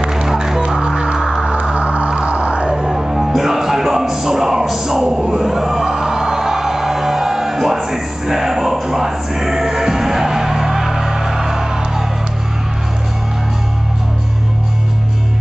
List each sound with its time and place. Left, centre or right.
0.1 s music: centre
1.5 s music: right
2.9 s music: centre